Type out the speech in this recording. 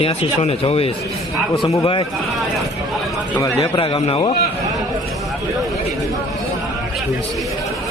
8624. ઓ શંભુભાઈ, અમારા દેપરા ગામના હો.